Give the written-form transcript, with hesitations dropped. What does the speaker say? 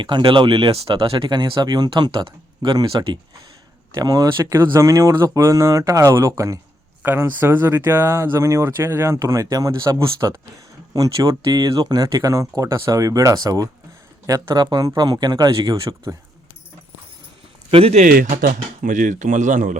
कांड्या लावलेले असतात, अशा ठिकाणी हे साप येऊन थांबतात गरमीसाठी. त्यामुळं शक्यतो जमिनीवर झोपणं टाळावं लोकांनी, कारण सहजरित्या जमिनीवरचे जे अंथरूण आहेत त्यामध्ये साप घुसतात. उंचीवरती झोपण्याच्या ठिकाणावर कॉट असावे, बेड असावं, यात तर आपण प्रामुख्याने काळजी घेऊ शकतो. कधी ते हाता म्हणजे तुम्हाला जाणवलं?